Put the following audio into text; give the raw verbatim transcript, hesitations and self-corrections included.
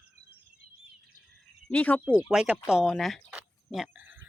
นี่เขาปลูกไว้กับตอนะ เนี่ย